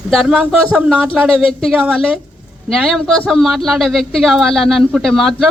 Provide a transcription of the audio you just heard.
ధర్మం కోసం మాట్లాడే వ్యక్తి కావాలి, న్యాయం కోసం మాట్లాడే వ్యక్తి కావాలని అనుకుంటే మాత్రం.